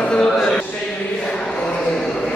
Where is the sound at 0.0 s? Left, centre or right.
Centre.